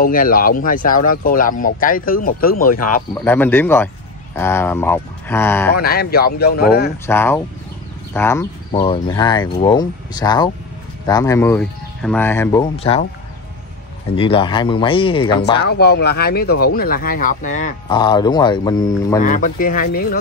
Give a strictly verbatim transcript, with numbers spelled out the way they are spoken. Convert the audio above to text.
Cô nghe lộn hay sao đó, cô làm một cái thứ một thứ mười hộp. Để mình đếm coi. À, một, hai, Có nãy em dọn vô nữa bốn, sáu, tám, mười, mười hai, mười bốn, mười sáu, tám, hai mươi, hai mươi hai, hai mươi bốn, hai mươi sáu. Hình như là hai mươi mấy, gần ba. Sáu vô là hai miếng tàu hũ này là hai hộp nè. Ờ à, đúng rồi, mình mình à, bên kia hai miếng nữa.